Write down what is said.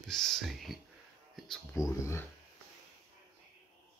The seat, it's wooden.